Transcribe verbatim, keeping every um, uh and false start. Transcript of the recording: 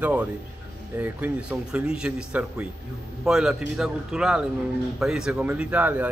E quindi sono felice di star qui. Poi l'attività culturale in un paese come l'Italia.